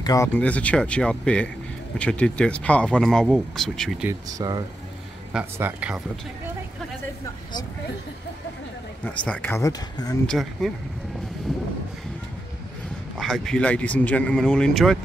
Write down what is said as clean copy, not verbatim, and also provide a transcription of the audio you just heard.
Garden. There's a churchyard bit which I did do. It's part of one of my walks which we did, so that's that covered. I feel like the weather's not helping. That's that covered, and yeah, I hope you ladies and gentlemen all enjoyed.